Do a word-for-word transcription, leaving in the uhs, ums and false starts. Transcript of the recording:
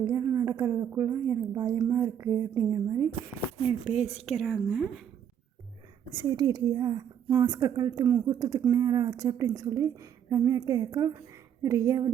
கல்யாணம் நடக்கிறதுக்குள்ளே எனக்கு பயமாக இருக்குது அப்படிங்கிற மாதிரி பேசிக்கிறாங்க. சரி ரியா, மாஸ்க்கை கழட்டு, முகூர்த்தத்துக்கு நேரம் ஆச்சு அப்படின்னு சொல்லி ரம்யா கேட்க, ரியா வந்து.